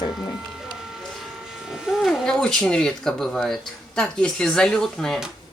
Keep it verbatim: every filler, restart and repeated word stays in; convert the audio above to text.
Ну, очень редко бывает. Так, если залетные.